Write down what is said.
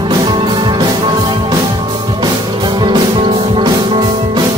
(no speech)